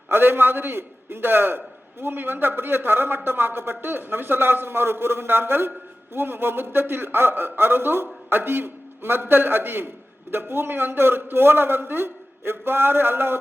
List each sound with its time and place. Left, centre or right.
0.1 s a man's voice: right